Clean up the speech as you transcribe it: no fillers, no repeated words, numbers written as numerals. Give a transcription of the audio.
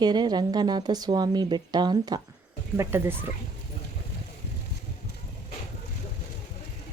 ಕೆರೆ ರಂಗನಾಥ ಸ್ವಾಮಿ ಬೆಟ್ಟ ಅಂತ ಬೆಟ್ಟದ ಹೆಸರು.